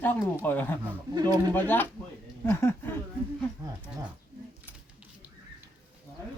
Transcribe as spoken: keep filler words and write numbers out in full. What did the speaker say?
จักลูกข่อยจมบ่จัก อ่าอ่า